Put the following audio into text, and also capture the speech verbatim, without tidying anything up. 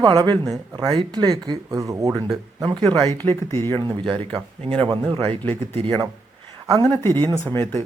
വളവിൽ നിന്ന് റൈറ്റിലേക്ക് ഒരു റോഡുണ്ട്. നമുക്ക് ഈ റൈറ്റിലേക്ക് തിരിയണമെന്ന് വിചാരിക്കാം. ഇങ്ങനെ വന്ന് റൈറ്റിലേക്ക് തിരിയണം. അങ്ങനെ തിരിയുന്ന സമയത്ത്.